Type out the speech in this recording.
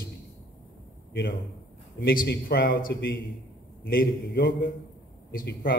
You know, it makes me proud to be a native New Yorker. It makes me proud.